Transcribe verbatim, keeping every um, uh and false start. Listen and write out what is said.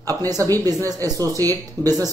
अपने सभी business associate, business.